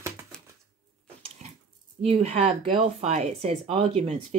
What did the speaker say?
You have girl fight. It says arguments,